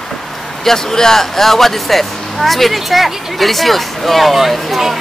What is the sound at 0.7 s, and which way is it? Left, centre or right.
Speech, centre.